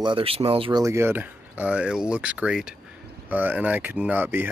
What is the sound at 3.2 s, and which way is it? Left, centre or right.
Speech, right.